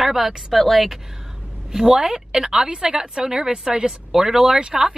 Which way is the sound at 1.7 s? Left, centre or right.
Centre.